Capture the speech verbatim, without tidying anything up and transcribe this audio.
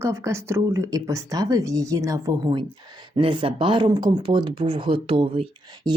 В каструлю і поставив її на вогонь. Незабаром компот був готовий.